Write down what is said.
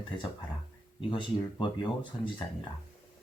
대접하라. 이것이 율법이요 선지자니라.